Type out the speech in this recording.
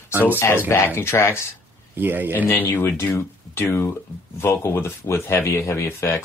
So as backing tracks? Yeah. And then you would do vocal with heavy, heavy effects.